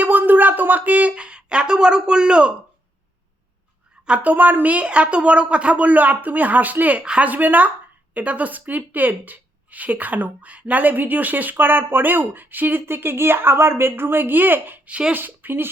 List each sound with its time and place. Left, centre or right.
0.0 s a sound: right
1.1 s speech: right
4.2 s speech: right
4.8 s a woman's voice: right
5.8 s speech: right
12.8 s speech: right